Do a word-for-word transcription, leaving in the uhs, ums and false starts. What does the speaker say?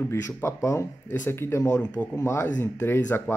Bicho papão. Esse aqui demora um pouco mais, em três a quatro.